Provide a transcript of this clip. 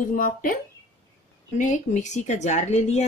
Mocktail. हमने एक mixie का जार ले लिया।